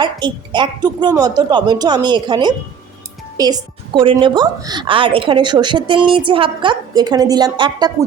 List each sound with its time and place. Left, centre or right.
0.0 s a woman's voice: centre